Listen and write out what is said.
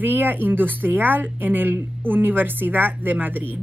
Industrial en la Universidad de Madrid.